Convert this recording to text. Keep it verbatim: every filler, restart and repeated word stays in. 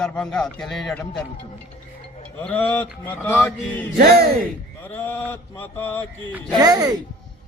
సందర్భంగా తెలియజేయడం జరుగుతుంది. भारत माता की జై! भारत माता की జై!